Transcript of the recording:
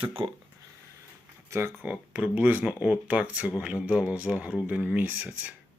Так от, приблизно отак це виглядало за грудень місяць.